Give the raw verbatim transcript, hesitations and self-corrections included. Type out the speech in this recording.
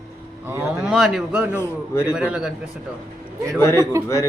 అమ్మా, నువ్వు నువ్వు కెమెరాలో కనిపిస్తుంటావు. Very good, very.